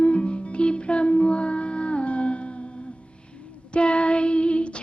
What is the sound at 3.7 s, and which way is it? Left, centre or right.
Child singing, left.